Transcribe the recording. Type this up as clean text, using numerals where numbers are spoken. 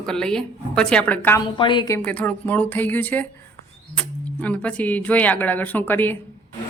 કરી લઈએ, પછી આપણે કામ ઉપાડીએ, કેમ કે થોડુંક મોડું થઈ ગયું છે. અને પછી જોઈએ આગળ આગળ શું કરીએ.